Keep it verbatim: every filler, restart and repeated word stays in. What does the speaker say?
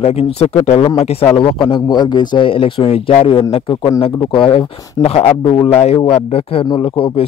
Rek ñu sëkkatal Macky Sall wax ko nag mu organiser ay élection yi jaar yoon nag, kon nag du ko def ndax Abdoulaye Wade noonu la ko.